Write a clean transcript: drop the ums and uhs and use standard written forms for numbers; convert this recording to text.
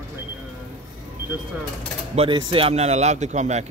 But they say I'm not allowed to come back.